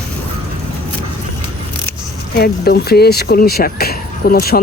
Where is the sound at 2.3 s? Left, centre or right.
Left.